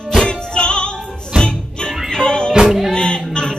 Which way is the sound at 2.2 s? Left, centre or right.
Left.